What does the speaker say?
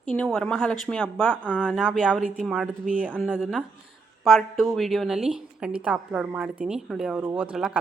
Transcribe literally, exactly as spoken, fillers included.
ಇನ್ನು ವರಮಹಾಲಕ್ಷ್ಮಿ ಹಬ್ಬ ನಾವು ಯಾವ ರೀತಿ ಮಾಡಿದ್ವಿ ಅನ್ನೋದನ್ನು ಪಾರ್ಟ್ ಟು ವಿಡಿಯೋನಲ್ಲಿ ಖಂಡಿತ ಅಪ್ಲೋಡ್ ಮಾಡ್ತೀನಿ. ನೋಡಿ, ಅವರು ಹೋದ್ರಲ್ಲ.